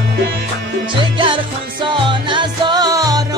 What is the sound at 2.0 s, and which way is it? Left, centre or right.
Music, centre.